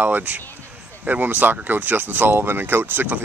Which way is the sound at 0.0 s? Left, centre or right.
Right.